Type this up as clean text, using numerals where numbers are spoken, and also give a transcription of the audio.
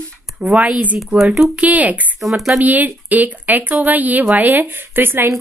y is equal to kx। तो मतलब ये एक x होगा, ये y है, तो इस लाइन।